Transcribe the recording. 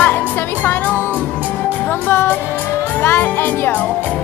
In semifinal, Rumba, that, and Yo.